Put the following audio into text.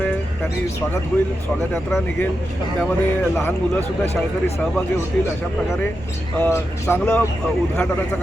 त्यांनी स्वागत होईल, स्वागत यात्रा निघेल, त्यामध्ये लहान मुलंसुद्धा शाळकरी सहभागी होतील. अशा प्रकारे चांगलं उद्घाटनाचा.